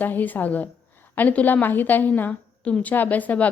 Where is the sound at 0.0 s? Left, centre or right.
Left.